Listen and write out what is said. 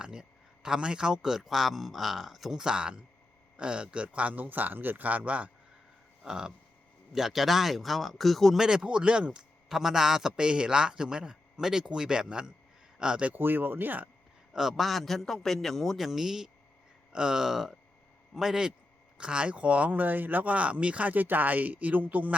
เนี่ยทำให้เขาเกิดความสงสาร เกิดความสงสารเกิดการว่า อยากจะได้ของเขาคือคุณไม่ได้พูดเรื่องธรรมดาสเปเหระถูกไหมล่ะไม่ได้คุยแบบนั้นแต่คุยว่าเนี่ย บ้านฉันต้องเป็นอย่างงู้นอย่างนี้ ไม่ได้ขายของเลยแล้วก็มีค่าใช้จ่ายอีลุงตุง